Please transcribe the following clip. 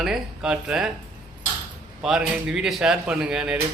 நான் காட்டுறேன் பாருங்கள். இந்த வீடியோ ஷேர் பண்ணுங்கள் நிறைய.